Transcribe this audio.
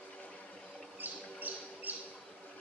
(no speech)